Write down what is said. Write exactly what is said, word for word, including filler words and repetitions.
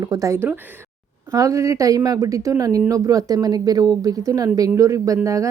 ಮಾಡ್ಕೋತಾ ಇದ್ರು. Already time ಆಗಿಬಿಟ್ಟಿತ್ತು. ನಾನು ಇನ್ನೊಬ್ಬರು ಅತ್ತೆ ಮನೆಗೆ ಬೇರೆ ಹೋಗ್ಬೇಕಿತ್ತು. ನಾನು ಬೆಂಗಳೂರಿಗೆ ಬಂದಾಗ.